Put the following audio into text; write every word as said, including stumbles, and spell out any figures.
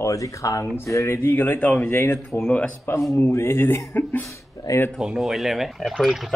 ꯍꯧꯖꯤꯛ ꯈꯥꯡꯁꯤꯗ ꯔꯦꯗꯤꯒ ꯂꯣꯏ ꯇꯧꯔꯝꯃꯤꯁꯦ ꯑꯩꯅ ꯊꯣꯡꯅꯕ꯫ ꯑꯁ ꯄꯨꯔꯥ ꯃꯨꯔꯦ ꯁꯤꯗꯤ, ꯑꯩꯅ ꯊꯣꯡꯅꯕ ꯑꯣꯏ ꯂꯩꯔꯝꯃꯦ꯫ ꯑꯩꯈꯣꯏ।